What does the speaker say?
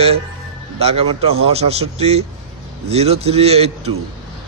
Dhaka metro হ 67 0382।